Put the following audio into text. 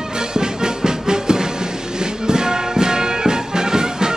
(no speech)